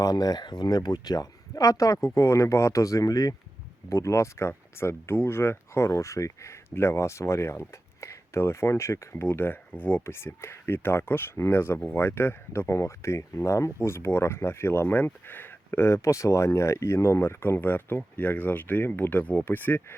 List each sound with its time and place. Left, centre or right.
0.0 s speech: left
3.8 s speech: left
9.2 s speech: left